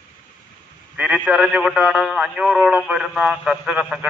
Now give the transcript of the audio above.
തിരിച്ചറിഞ്ഞുകൊണ്ടാണ് 500ഓളം വരുന്ന കർഷക സംഘടന.